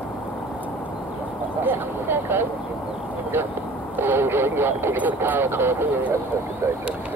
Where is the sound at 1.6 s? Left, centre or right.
Right.